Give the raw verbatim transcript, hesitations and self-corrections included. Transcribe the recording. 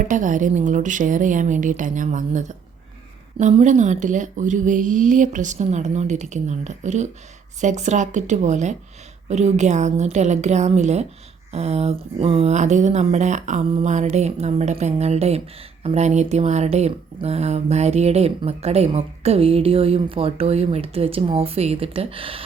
കാര്യം നിങ്ങളോട് ഷെയർ ചെയ്യാൻ വേണ്ടിയിട്ടാണ് ഞാൻ വന്നത്. നമ്മുടെ നാട്ടിൽ ഒരു വലിയ പ്രശ്നം നടന്നുകൊണ്ടിരിക്കുന്നുണ്ട്. ഒരു സെക്സ് റാക്കറ്റ് പോലെ ഒരു ഗ്യാങ് ടെലഗ്രാമിൽ, അതായത് നമ്മുടെ അമ്മമാരുടെയും നമ്മുടെ പെങ്ങളുടെയും നമ്മുടെ അനിയത്തിമാരുടെയും ഭാര്യയുടെയും മക്കളുടെയും ഒക്കെ വീഡിയോയും ഫോട്ടോയും എടുത്ത് വെച്ച് മോർഫ് ചെയ്തിട്ട്.